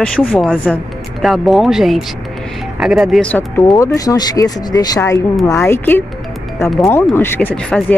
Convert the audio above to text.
Chuvosa, tá bom, gente? Agradeço a todos. Não esqueça de deixar aí um like, tá bom? Não esqueça de fazer